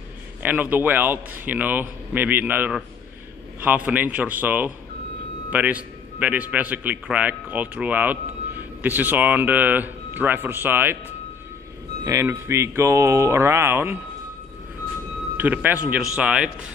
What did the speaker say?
End of the weld, you know, maybe another half an inch or so, but it's basically cracked all throughout. This is on the driver's side, and if we go around to the passenger side.